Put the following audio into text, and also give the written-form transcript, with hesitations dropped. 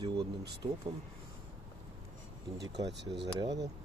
Діодним стопом, індикація заряду.